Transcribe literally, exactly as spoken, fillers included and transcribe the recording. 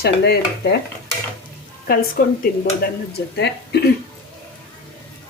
ಚೆಂದ ಇರುತ್ತೆ, ಕಲ್ಸ್ಕೊಂಡು ತಿನ್ಬೋದು ಅನ್ನದ ಜೊತೆ.